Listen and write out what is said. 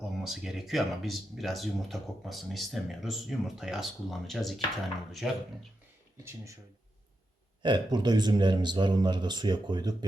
Olması gerekiyor ama biz biraz yumurta kokmasını istemiyoruz. Yumurtayı az kullanacağız. 2 tane olacak. İçini şöyle. Evet, burada üzümlerimiz var. Onları da suya koyduk.